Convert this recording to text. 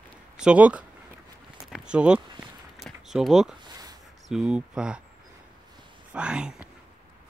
Zurück. Zurück. Zurück. Super. Fein.